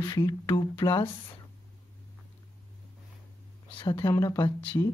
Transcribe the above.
Fe2+ সাথে আমরা পাচ্ছি।